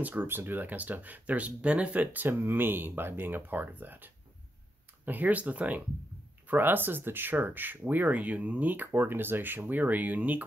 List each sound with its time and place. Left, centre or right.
0.0 s speech: right
2.2 s speech: right